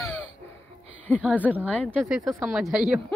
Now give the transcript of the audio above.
हंस रहा है जैसे इसे समझ आई हो।